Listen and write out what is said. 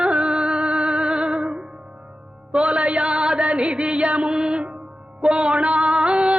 தொலையாத நிதியமும் கோணா.